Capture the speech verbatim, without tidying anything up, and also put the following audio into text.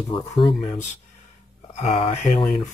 Recruitments uh, hailing.